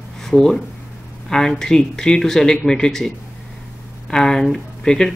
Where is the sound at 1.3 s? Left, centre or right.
Centre.